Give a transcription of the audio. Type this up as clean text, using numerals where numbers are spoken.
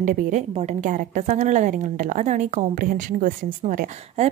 പേര്, important characters, അങ്ങനെയുള്ള കാര്യങ്ങളുണ്ടല്ലോ. അതാണ് ഈ കോംപ്രിഹെൻഷൻ ക്വസ്റ്റ്യൻസ് എന്ന് പറയുക. അതായത്.